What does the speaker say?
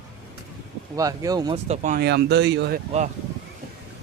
વાહ, કેવું મસ્ત પાણી, આમ દરિયો હે, વાહ.